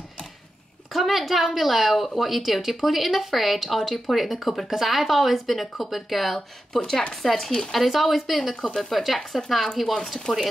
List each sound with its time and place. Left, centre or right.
0.9 s a woman's voice: centre
6.7 s speech: centre
7.2 s a woman's voice: centre